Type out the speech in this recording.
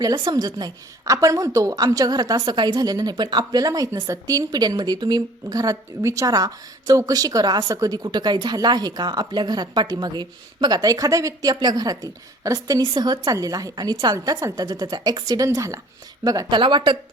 आपल्याला समजत नाही. आपण म्हणतो आमच्या घरात असं काही झालेलं नाही, पण आपल्याला माहीत नसतं. 3 पिढ्यांमध्ये तुम्ही घरात विचारा, चौकशी करा, असं कधी कुठं काही झालं आहे का आपल्या घरात पाठीमागे. बघा, आता एखादा व्यक्ती आपल्या घरातील रस्त्याने सहज चाललेला आहे आणि चालता चालता जर त्याचा ॲक्सिडेंट झाला, बघा त्याला वाटत.